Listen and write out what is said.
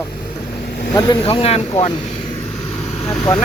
มันเป็นของงานก่อน